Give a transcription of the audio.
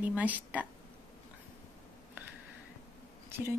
りました。チル。